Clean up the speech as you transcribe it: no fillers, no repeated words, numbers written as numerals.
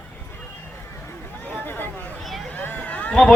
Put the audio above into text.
তোমার।